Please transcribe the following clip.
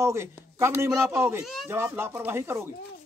पाओगे। कब नहीं बना पाओगे? जब आप लापरवाही करोगे।